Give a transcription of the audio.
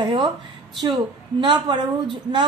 રહ્યો છું. ન પડવું ન.